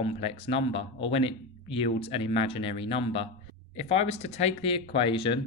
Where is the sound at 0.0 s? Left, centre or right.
Centre.